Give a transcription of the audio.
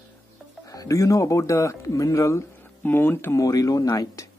Do you know about the mineral Montmorillonite?